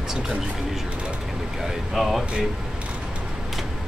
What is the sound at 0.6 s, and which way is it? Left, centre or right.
Speech, centre.